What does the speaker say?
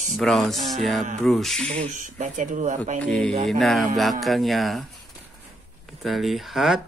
Bros ya, brush. Brush. Baca dulu apa ini belakangnya. Nah, belakangnya kita lihat.